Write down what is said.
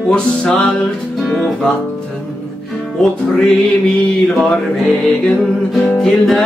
Och salt och vatten och 3 mil var vägen till.